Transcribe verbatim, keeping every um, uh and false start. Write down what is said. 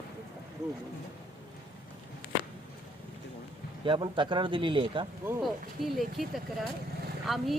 हे आपण तक्रार दिलेली आहे का? हो, ही लेखी तक्रार आम्ही.